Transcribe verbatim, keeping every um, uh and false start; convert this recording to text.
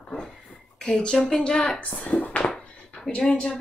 Okay, jumping jacks. You're doing jumping.